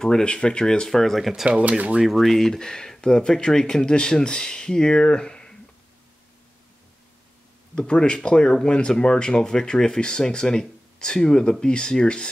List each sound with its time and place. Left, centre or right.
0.0 s speech: centre
1.3 s speech: centre
1.6 s speech: right
2.0 s speech: centre
7.7 s speech: centre